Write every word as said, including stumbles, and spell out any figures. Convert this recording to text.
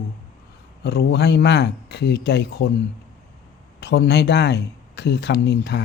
รู้ให้มากคือใจคน ทนให้ได้คือคำนินทา